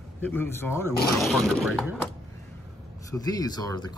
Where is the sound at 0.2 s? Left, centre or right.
Centre.